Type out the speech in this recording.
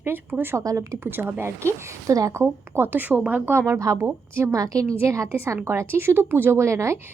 পুরো সকাল অবধি পুজো হবে আর কি। তো দেখো কত সৌভাগ্য আমার, ভাবো যে মাকে নিজের হাতে স্নান করাচ্ছি, শুধু পুজো বলে নয়।